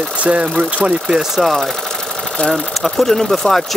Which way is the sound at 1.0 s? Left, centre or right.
Centre.